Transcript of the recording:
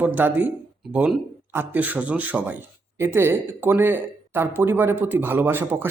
দাদি, বোন, আত্মীয় স্বজন সবাই। এতে কনে তার পরিবারের প্রতি ভালোবাসা প্রকাশ।